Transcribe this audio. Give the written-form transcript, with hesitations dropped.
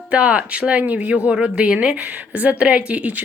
Та членів його родини за третій і